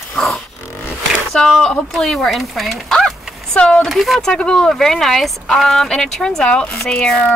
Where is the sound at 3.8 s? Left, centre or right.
Centre.